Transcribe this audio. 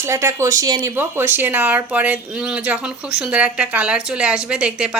মশলাটা কষিয়ে নিব। কষিয়ে নেওয়ার পরে যখন খুব সুন্দর একটা কালার চলে আসবে, দেখতে।